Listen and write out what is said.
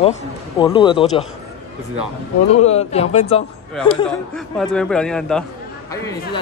哦，我录了多久？不知道。我录了2分钟。 2分钟。我在这边不小心按到。还以为你是在。